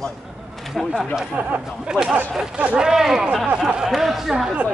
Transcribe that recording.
Kill shot.